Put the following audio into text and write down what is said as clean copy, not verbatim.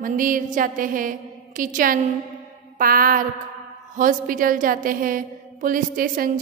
मंदिर जाते हैं, kitchen, park, hospital जाते हैं, पुलिस स्टेशन।